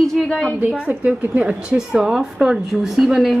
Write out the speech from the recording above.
लीजिएगा। आप देख सकते हो कितने अच्छे सॉफ्ट और जूसी बने।